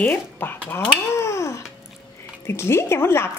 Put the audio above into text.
এ বাবা, তিতলি কেমন লাগছে।